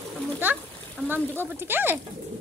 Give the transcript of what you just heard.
ଆମ୍ମ ତ ଆମ୍ମ ଯିବ ପଛକେ।